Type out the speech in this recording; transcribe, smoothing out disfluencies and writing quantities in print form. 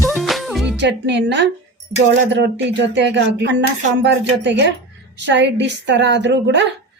ಈ ಚಟ್ನಿಯನ್ನು ಜೋಳದ ರೊಟ್ಟಿ ಜೊತೆಗಾಗಲಿ, ಅನ್ನ ಸಾಂಬಾರು ಜೊತೆಗೆ ಸೈಡ್ ಡಿಶ್ ಥರ ಆದರೂ ಕೂಡ.